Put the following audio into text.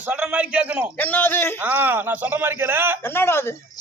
சொல்ற மாதிரி கேட்கணும். என்னது? நான் சொல்ற மாதிரி கேளு. என்னடா அது?